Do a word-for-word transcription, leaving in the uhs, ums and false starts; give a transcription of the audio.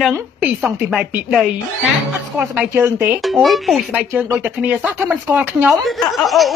នឹងពីរសង់ទីម៉ែត្រពីដីណាអត់ស្គាល់ស្បែកជើងទេអូយពូជស្បែកជើងដូចតែគ្នាសោះថាមិនស្គាល់ខ្ញុំ។ អូ។